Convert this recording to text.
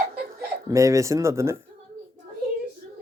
Meyvesinin adı ne?